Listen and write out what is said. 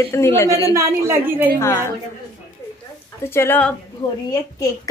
इतनी लग रही। मैं तो नानी लगी रही हूँ। हाँ। तो चलो अब हो रही है केक।